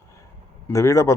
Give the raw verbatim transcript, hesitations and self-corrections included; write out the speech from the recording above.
இந்த வீடை.